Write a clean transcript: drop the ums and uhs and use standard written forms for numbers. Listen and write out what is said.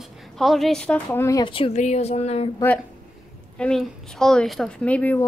Holiday stuff, I only have 2 videos on there, but I mean, it's holiday stuff. Maybe we'll